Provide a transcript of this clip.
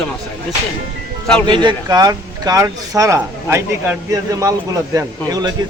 বুঝছেন? চাউল আপনি যে কার্ড ছাড়া আইডি কার্ড দিয়ে যে মালগুলো দেন, এগুলো কি?